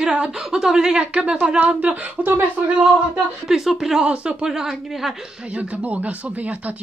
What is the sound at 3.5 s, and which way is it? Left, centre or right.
Speech, centre.